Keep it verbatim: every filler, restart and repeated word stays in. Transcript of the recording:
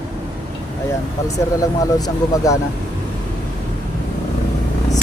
Ayan, pulser na lang mga lods ang gumagana.